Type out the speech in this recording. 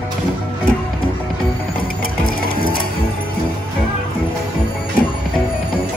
(no speech)